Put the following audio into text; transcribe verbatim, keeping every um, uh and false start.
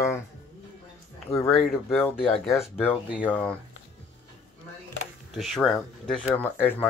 Um, we're ready to build the, I guess, build the, uh, the shrimp. This is my, is my